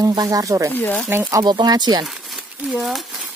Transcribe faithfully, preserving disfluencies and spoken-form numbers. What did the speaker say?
Pasar sore. Iya. Neng apa pengajian? Iya.